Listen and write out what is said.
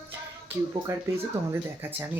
কী উপকার পেয়েছি তোমাদের দেখাচ্ছি আমি।